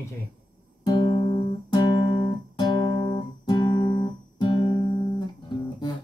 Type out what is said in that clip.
J.